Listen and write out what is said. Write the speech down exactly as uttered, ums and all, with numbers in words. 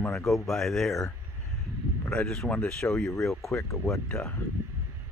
I'm gonna go by there, but I just wanted to show you real quick what uh,